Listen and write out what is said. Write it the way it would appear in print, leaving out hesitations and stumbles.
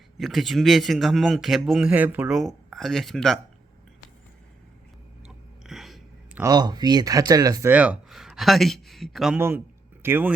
이렇게 준비했으니까 한번 개봉해 보도록 하겠습니다. 위에 다 잘랐어요. 이거 한번 개봉.